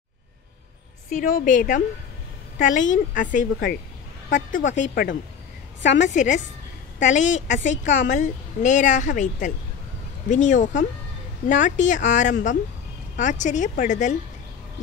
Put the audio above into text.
சிரோபேதம் தலையின் அசைவுகள் 10 வகைப்படும். சமசிரஸ் தலையை அசைக்காமல் நேராக வைத்தல். விநியோகம் நாட்டிய ஆரம்பம், ஆச்சரியப்படுதல்.